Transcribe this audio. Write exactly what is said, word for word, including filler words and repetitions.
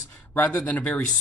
rather than a very